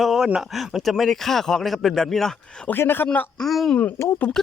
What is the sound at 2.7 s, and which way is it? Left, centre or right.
Speech, left.